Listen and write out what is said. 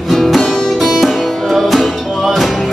So the boys.